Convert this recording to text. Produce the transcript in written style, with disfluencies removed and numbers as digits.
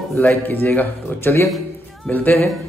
Like कीजिएगा। तो चलिए मिलते हैं।